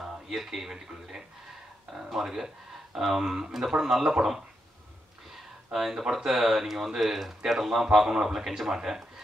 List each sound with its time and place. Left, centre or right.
0.0 s speech: centre
5.7 s speech: centre